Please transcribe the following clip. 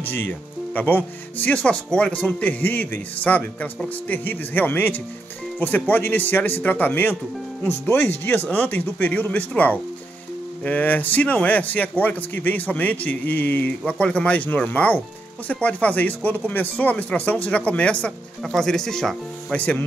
Dia, tá bom? Se as suas cólicas são terríveis, sabe? Aquelas cólicas terríveis realmente, você pode iniciar esse tratamento uns 2 dias antes do período menstrual. Se não é, se é cólicas que vêm somente e a cólica mais normal, você pode fazer isso quando começou a menstruação, você já começa a fazer esse chá. Vai ser